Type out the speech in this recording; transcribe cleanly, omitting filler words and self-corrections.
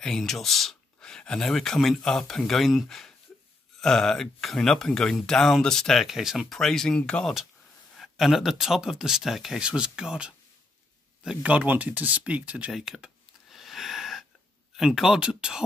angels. And they were coming up and going down the staircase and praising God. And at the top of the staircase was God. That God wanted to speak to Jacob. And God